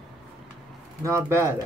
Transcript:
Not bad.